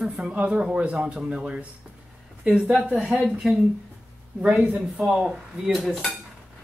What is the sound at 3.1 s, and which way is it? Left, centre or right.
Speech, right.